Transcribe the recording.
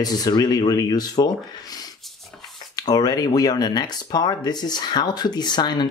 This is really, really useful. Already we are in the next part. This is how to design an